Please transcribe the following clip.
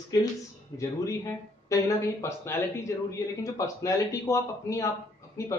skills जरूरी है, कहीं ना कहीं पर्सनैलिटी जरूरी है, लेकिन जो पर्सनैलिटी को आप अपनी